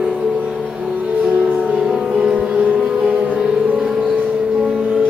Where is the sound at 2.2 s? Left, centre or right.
Right.